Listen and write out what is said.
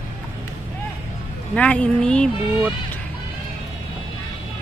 Nah, ini booth.